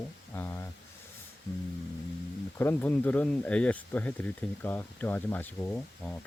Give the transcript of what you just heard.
그런 분들은 AS도 해드릴 테니까 걱정하지 마시고.